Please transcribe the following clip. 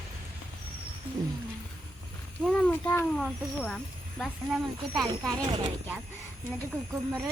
ഇനി നമുക്ക് അങ്ങോട്ട് പോവാം. ബസ് നമുക്ക് തൽക്കാലം ഇവിടെ വെക്കാം. എന്നിട്ട് കുക്കുമ്പർ.